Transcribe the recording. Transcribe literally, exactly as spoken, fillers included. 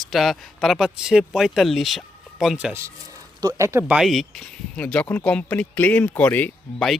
তারা পাচ্ছে পঁয়তাল্লিশ পঞ্চাশ। তো একটা বাইক যখন কোম্পানি ক্লেম করে বাইক।